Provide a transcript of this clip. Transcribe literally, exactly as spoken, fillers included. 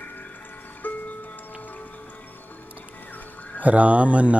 Ram.